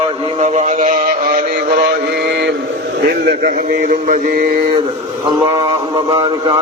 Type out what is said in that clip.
إبراهيم وعلى آل إبراهيم إنك حميد مجيد. اللهم بارك.